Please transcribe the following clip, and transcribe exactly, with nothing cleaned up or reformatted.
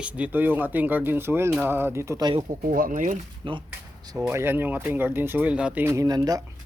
Dito yung ating garden soil na dito tayo kukuha ngayon, no? So ayan yung ating garden soil na ating hinanda.